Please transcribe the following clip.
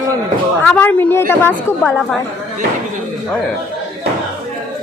আমার মিনি এটা বাস খুব ভালা পায়।